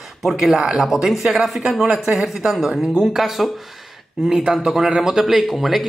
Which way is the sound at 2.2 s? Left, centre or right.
Centre.